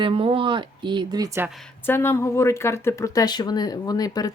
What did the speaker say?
Перемога. І дивіться, це нам говорить карти про те, що вони перед.